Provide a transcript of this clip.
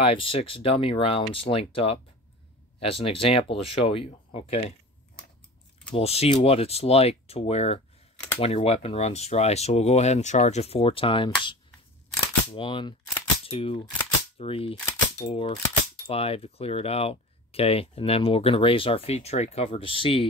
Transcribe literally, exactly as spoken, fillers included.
Five, six dummy rounds linked up as an example to show you, okay? We'll see what it's like to where when your weapon runs dry. So we'll go ahead and charge it four times. One, two, three, four, five to clear it out. Okay, and then we're gonna raise our feed tray cover to see.